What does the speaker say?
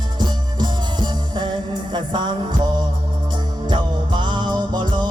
แต่งกะสร้างทอง เจ้าบ่าวบ่ลอ